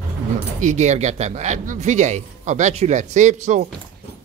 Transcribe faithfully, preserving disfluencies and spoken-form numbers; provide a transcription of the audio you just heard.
Ígérgetem. Hát figyelj, a becsület szép szó.